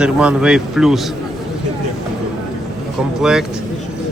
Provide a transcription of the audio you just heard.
Zerman Wave Plus. Комплект.